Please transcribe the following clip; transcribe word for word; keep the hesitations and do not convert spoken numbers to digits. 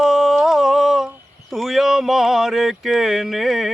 তুই আমার কেনে।